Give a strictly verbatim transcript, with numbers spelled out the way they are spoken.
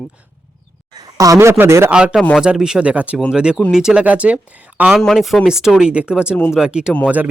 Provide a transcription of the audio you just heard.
আমি আপনাদের আর একটা মজার বিষয় দেখাচ্ছি বন্ধুরা। দেখুন, নিচে লেখা আছে earn money from story. দেখতে পাচ্ছেন বন্ধুরা, কি একটা মজার।